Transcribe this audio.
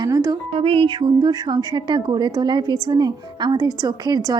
জানো তো, তবে এই সুন্দর সংসারটা গড়ে তোলার পেছনে আমাদের চোখের জল।